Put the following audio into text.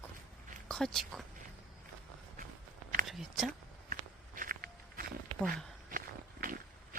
커지고 그러겠죠? 와.